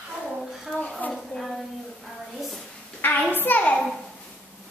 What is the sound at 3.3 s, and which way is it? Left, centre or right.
Speech, left.